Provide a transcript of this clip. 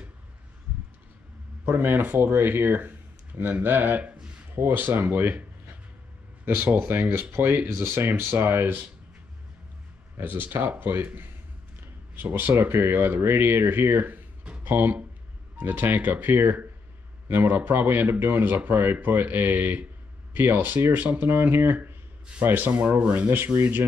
Put a manifold right here, and then that whole assembly, this whole thing, this plate is the same size as this top plate. So we'll set up here, you'll have the radiator here, pump, and the tank up here. And then what I'll probably end up doing is I'll probably put a PLC or something on here, probably somewhere over in this region.